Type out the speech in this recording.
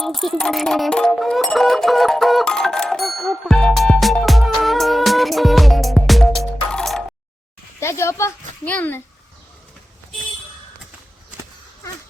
ചോപ്പ, നീ വന്നേ.